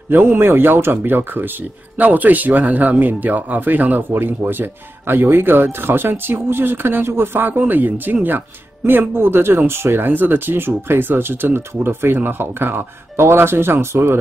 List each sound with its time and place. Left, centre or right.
0.1 s speech: right